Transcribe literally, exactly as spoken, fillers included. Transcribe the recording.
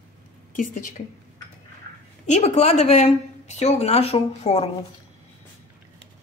Кисточкой. И выкладываем все в нашу форму.